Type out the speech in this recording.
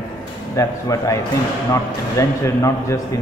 That's what I think, not adventure, not just in